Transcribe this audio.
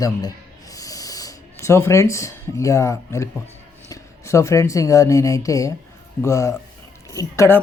So friends, ఇంకా వెళ్ళిపో. So friends, ఇంకా నేనైతే ఇక్కడ.